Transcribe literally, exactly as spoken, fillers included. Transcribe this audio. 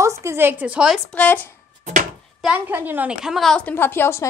Ausgesägtes Holzbrett. Dann könnt ihr noch eine Kamera aus dem Papier ausschneiden.